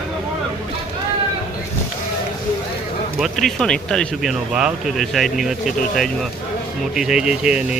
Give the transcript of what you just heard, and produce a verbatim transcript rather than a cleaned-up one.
બત્રીસો ને એકતાલીસ રૂપિયાનો ભાવ થયો છે. સાઇઝની વાત કરીએ તો સાઇઝમાં મોટી સાઇઝ છે અને.